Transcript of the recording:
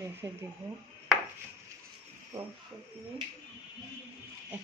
রেখে দিব। দিয়ে।